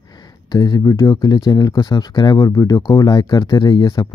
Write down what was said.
तो इस वीडियो के लिए चैनल को सब्सक्राइब और वीडियो को लाइक करते रहिए, सपोर्ट।